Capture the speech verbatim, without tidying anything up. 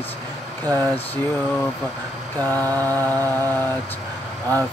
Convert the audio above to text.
'Cause you've got a.